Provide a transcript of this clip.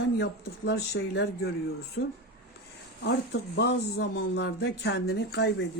Yaptıkları şeyler görüyorsun. Artık bazı zamanlarda kendini kaybediyorsun.